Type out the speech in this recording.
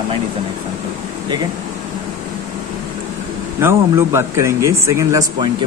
Is an example, ठीक है। Now हम लोग बात करेंगे second last point के।